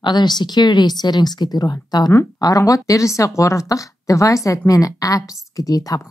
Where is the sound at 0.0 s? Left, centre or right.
Left.